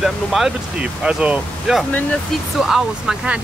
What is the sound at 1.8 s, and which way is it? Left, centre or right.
Speech, centre.